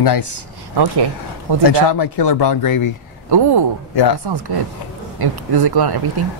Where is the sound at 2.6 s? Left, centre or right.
Left.